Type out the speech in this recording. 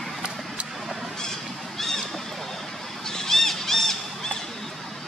(no speech)